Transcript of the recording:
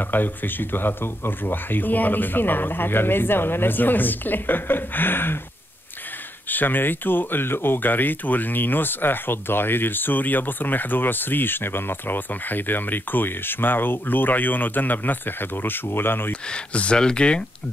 ܢܰܩܰܝܐ ܟܦܰܝܫܝܬܘ ܗܰܬܘ ܠܪܘܚܰܝܟ݂ܘ ܓ݂ܰܠܰܒܶܐ ܢܰܩܰܘܳܬ݂ܐ. ܝܰܠܝܦܝܢܰܐ ܥܰܠ ܗܰܬ݂ܶܐ ܡܶܙܰܘܢܐ، ܠܰܬܝܐ ܡܷܫܟܠܶܐ. ܫܰܡܝܥܝܬܘ ܠܐܘܓܰܪܝܬ ܘܠܢܝܢܘܣ ܐܰܚܐ ܕܕܰܥܝܪܝ ܠܣܘܪܝܰܐ ܒܷܬ݂ܷܪ ܡܶܐ 21 ܐܷܫܢܶܐ ܒܰܢ ܐܰܬ݂ܪܰܘܳܬ݂ܐ ܡܚܰܝܕ݂ܶܐ ܐܰܡܪܝܟܳܝܶܐ. ܫܡܰܥܘ ܠܘ ܪܰܥܝܳܢܐ ܕܰܢ ܐܰܒܢܰܬ݂ܬ݂ܶܗ ܚܶܕ݂ܳܪ ܐܘ ܫܘܘܳܠܰܢܐ. ܙܰܠܓܶܐ.